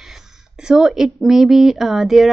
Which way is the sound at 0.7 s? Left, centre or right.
Centre.